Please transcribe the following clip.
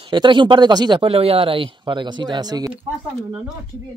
Le traje un par de cositas, después le voy a dar ahí un par de cositas, así que... Pasan una noche bien.